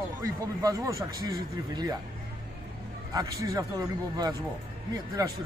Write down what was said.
Ο υποβιβασμός αξίζει τριφυλία. Αξίζει αυτόν τον υποβιβασμό. Μια.